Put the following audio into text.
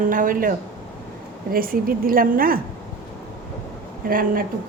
রান্না হইল, রেসিপি দিলাম না, রান্নাটুকু।